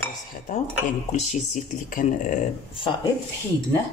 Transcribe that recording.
هذا يعني كلشي الزيت اللي كان فائض حيدناه.